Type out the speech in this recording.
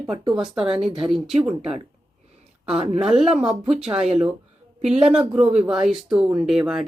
పట్టు వస్త్రాన్ని ధరించి ఉంటాడు. ఆ నల్ల మబ్బు ఛాయలో పిల్లన గ్రోవి వాయిస్తూ ఉండేవాడి.